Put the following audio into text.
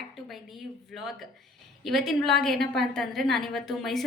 To my new vlog. ಇವತ್ತಿನ vlog ಏನಪ್ಪ ಅಂತಂದರೆ, ನಾನಿವತ್ತು ಮೈಸೂರು.